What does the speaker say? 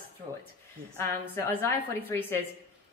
Through it. Yes. So Isaiah 43 says,